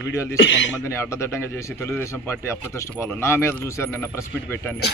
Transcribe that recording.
వీడియోలు తీసి కొంతమందిని అడ్డదిడ్డంగా చేసి తెలుగుదేశం పార్టీ అప్రతిష్ట పాలు నా మీద చూశారు. నిన్న ప్రెస్ మీట్ పెట్టాను.